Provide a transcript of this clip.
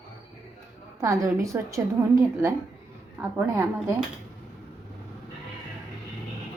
तांदूळ मी स्वच्छ धुवून घेतला आहे. आपण यामध्ये.